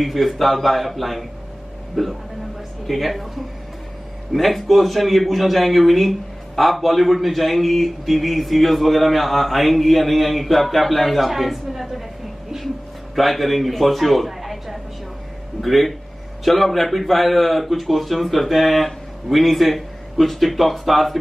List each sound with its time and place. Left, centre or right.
0.0 s mantra: centre
4.3 s mantra: centre
13.1 s mantra: centre